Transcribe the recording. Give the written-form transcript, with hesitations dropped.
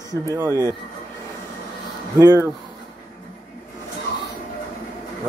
Chameleon here.